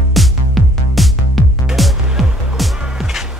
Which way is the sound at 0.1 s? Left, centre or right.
Centre.